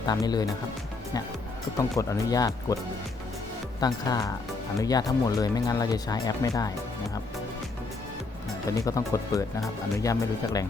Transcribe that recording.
ตามนี้เลยนะครับเนี่ยก็ต้องกดอนุญาตกด ตั้งค่าอนุญาตทั้งหมดเลยไม่งั้นเราจะใช้แอปไม่ได้นะครับ ตอนนี้ก็ต้องกดเปิดนะครับ อนุญาตไม่รู้จักแหล่ง